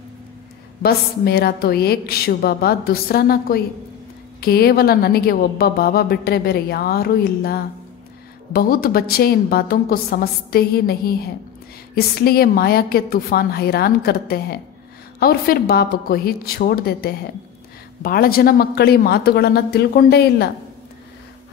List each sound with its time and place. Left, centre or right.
0.8 s a woman's voice: left